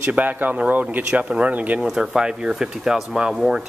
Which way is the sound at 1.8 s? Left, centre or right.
Centre.